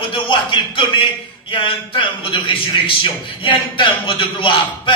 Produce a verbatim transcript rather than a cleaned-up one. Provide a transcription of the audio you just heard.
De voix qu'il connaît, il y a un timbre de résurrection, il y a un timbre de gloire.